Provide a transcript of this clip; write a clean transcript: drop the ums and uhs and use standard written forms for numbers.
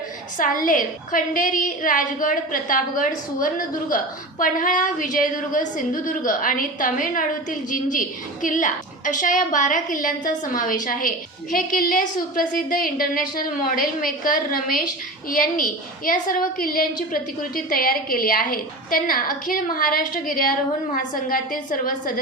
साल्हेर, खंडेरी, राजगड, प्रतापगड, सुवर्णदुर्ग, पन्हाळा, विजयदुर्ग, सिंधुदुर्ग आणि तामिळनाडूतील जिंजी किल्ला अशा या 12 किल्ल्यांचा समावेश आहे. हे किल्ले सुप्रसिद्ध international model maker Ramesh यांनी या सर्व किल्ल्यांची प्रतिकृती तयार केली आहे. त्यांना अखिल महाराष्ट्र गिर्यारोहण महासंघातील सर्व सदस्य.